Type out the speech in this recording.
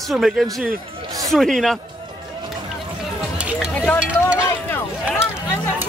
Making she Suhina. I don't know right now.